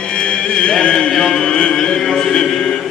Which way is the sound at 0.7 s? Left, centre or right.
Centre.